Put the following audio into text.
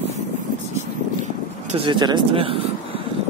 Тут вітерець дує.